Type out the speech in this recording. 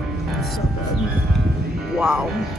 So good. Wow.